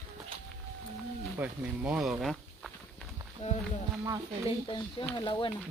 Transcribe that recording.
Pues ni modo, ¿verdad? La intención es la buena.